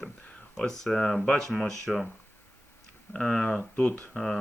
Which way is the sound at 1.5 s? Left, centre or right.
Centre.